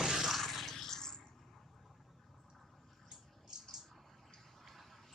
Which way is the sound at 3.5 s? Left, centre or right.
Right.